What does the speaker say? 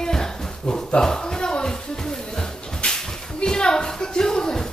없다. 확인하고 저쪽에 내가 우기지 말고 각각 들고 오세요.